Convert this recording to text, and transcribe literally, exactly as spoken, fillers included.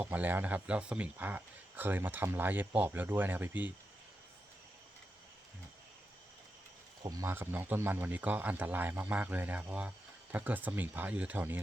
อกมาแล้วนะครับ แล้วสมิงพระเคยมาทำร้ายยายปอบแล้วด้วยนะครับพี่พี่ ผมมากับน้องต้นมันวันนี้ก็อันตรายมากๆเลยนะครับเพราะว่าถ้าเกิดสมิงพระอยู่แถวๆนี้